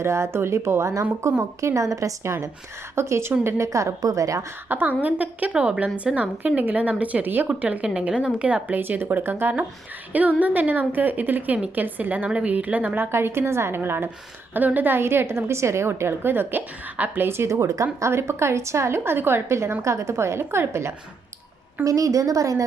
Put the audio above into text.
തൊലി പോവുക, നമുക്കുമൊക്കെ ഉണ്ടാകുന്ന പ്രശ്നമാണ്. ഓക്കെ, ചുണ്ടിന്റെ കറുപ്പ് വരിക. അപ്പോൾ അങ്ങനത്തെയൊക്കെ പ്രോബ്ലംസ് നമുക്കുണ്ടെങ്കിലും നമ്മുടെ ചെറിയ കുട്ടികൾക്കുണ്ടെങ്കിലും നമുക്കിത് അപ്ലൈ ചെയ്ത് കൊടുക്കാം. കാരണം ഇതൊന്നും തന്നെ നമുക്ക് ഇതിൽ കെമിക്കൽസ് ഇല്ല, നമ്മുടെ വീട്ടിൽ നമ്മൾ ആ കഴിക്കുന്ന സാധനങ്ങളാണ്. അതുകൊണ്ട് ധൈര്യമായിട്ട് നമുക്ക് ചെറിയ കുട്ടികൾക്കും ഇതൊക്കെ അപ്ലൈ ചെയ്ത് കൊടുക്കാം. അവരിപ്പോൾ കഴിച്ചാലും അത് കുഴപ്പമില്ല, നമുക്കകത്ത് പോയാലും കുഴപ്പമില്ല. പിന്നെ ഇതെന്ന് പറയുന്നത്